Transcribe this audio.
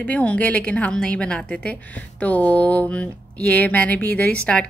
भी होंगे लेकिन हम नहीं बनाते थे। तो ये मैंने भी इधर ही स्टार्ट।